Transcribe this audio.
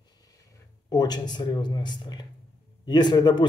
Очень серьезная сталь. Если, допустим,